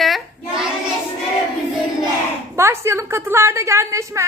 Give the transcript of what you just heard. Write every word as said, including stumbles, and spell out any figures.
Genleşme ve büzülme. Başlayalım. Katılarda genleşme.